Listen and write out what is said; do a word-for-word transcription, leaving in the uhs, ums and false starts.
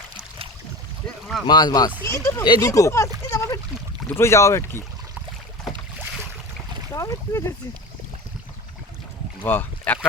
মাছ মাছ, এই দুটো দুটোই যাওয়া ভেটকি। বাহ, একটা।